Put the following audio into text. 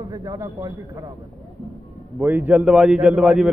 से ज़्यादा क्वालिटी खराब है। वही जल्दबाजी जल्दबाजी में।